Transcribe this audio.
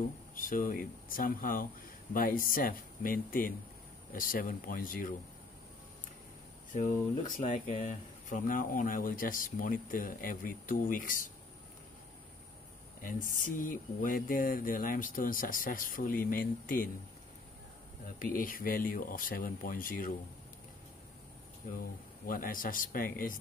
So it somehow by itself maintain a 7.0. So looks like from now on I will just monitor every 2 weeks and see whether the limestone successfully maintain a pH value of 7.0. So what I suspect is